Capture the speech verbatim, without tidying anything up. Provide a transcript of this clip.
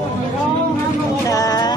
ค่ะ